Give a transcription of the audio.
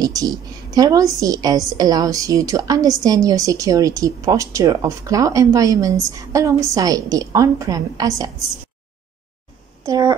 TerraVault CS allows you to understand your security posture of cloud environments alongside the on-prem assets. There are